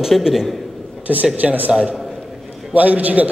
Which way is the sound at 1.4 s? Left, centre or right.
Right.